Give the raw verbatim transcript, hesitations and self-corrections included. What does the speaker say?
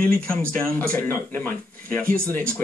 Really comes down to... Okay, no, never mind. Yeah. Here's the next question.